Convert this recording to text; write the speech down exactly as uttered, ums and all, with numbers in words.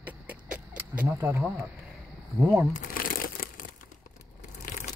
It's not that hot. Warm.